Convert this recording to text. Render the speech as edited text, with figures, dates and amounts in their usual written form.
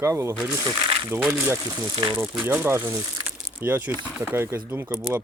Цікавило, горішок доволі якісний цього року. Я вражений. Я щось така якась думка була.